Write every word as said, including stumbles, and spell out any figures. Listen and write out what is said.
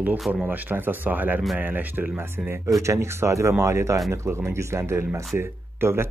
Formalaşdıran əsas sahələrin müəyyənləşdirilməsini, ölkənin iqtisadi və maliyyə dayanıqlığının gücləndirilməsi, dövlət.